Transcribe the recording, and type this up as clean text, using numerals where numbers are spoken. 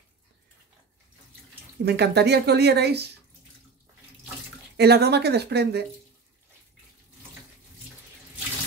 Y me encantaría que olierais el aroma que desprende.